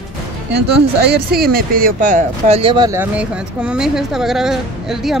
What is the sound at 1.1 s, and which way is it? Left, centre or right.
Speech, right.